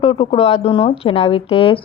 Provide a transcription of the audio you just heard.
ટુકડો આદુનો, જેને આવી રીતે.